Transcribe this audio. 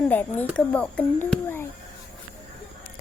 แบบนี้ก็บอกกันด้วย